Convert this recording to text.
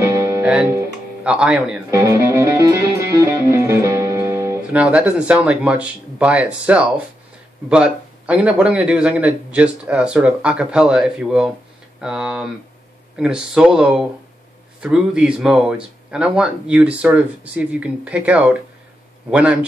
And Ionian. So now that doesn't sound like much by itself, but what I'm gonna do is I'm gonna just sort of a cappella, if you will. I'm gonna solo through these modes, and I want you to sort of see if you can pick out when I'm